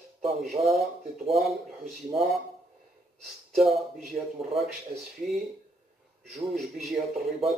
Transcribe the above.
طنجة تطوان الحسيمة، 6 بجهة مراكش أسفي، 2 بجهة الرباط.